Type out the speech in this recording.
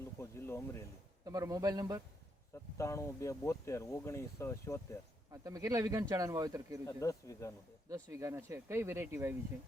તાલુકો, જિલ્લો અમરેલી. તમારો મોબાઈલ નંબર? 97272 1976. હા, તમે કેટલા વીઘાના ચણાનું વાવેતર કર્યું છે? 10 વીઘાનું છે. 10 વીઘાના છે. કઈ વેરાયટી વાવી છે?